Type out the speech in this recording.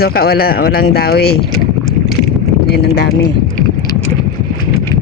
Suka, walang dawi. Yan ang dami.